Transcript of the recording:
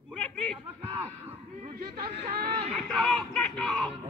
Bude pryč! Proč je tam sám? Nech to! Nech to!